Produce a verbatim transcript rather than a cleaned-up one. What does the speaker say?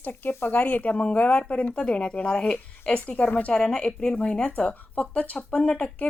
टक्के पगार येत्या मंगळवारपर्यंत देण्यात येणार आहे. एस टी कर्मचाऱ्यांना एप्रिल महिन्याचं फक्त छप्पन्न टक्के.